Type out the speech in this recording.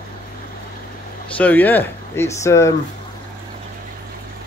So yeah, it's.